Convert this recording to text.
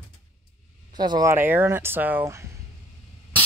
It has a lot of air in it, so.